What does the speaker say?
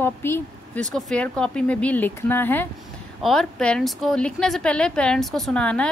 Copy, फिर उसको fair copy में भी लिखना है और पेरेंट्स को लिखने से पहले पेरेंट्स को सुनाना है।